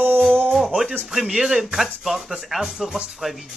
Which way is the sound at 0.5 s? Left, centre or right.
Centre.